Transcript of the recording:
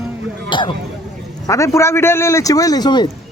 আমি পুরা ভিডিও নিয়ে নিচ্ছি, বুঝলি সুমিত।